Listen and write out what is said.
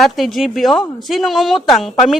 Ate GB, oh. Sinong umutang? Pamilya.